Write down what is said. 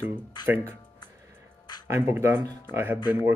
To think. I'm Bogdan. I have been working.